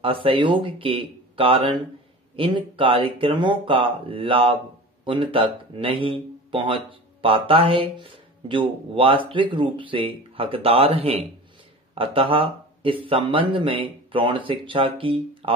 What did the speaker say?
असहयोग के कारण इन कार्यक्रमों का लाभ उन तक नहीं पहुंच पाता है जो वास्तविक रूप से हकदार हैं। अतः इस संबंध में प्रौढ़ शिक्षा की।